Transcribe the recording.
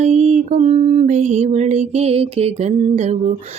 ಈ ಗೊಂಬೆ ಇವಳಿಗೇಕೆ ಗಂಧವು.